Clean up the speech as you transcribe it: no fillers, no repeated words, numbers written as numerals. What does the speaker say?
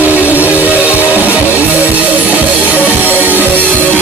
(no speech)